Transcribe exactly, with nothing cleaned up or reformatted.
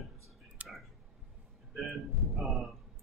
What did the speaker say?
Versus manufacturing. And then um,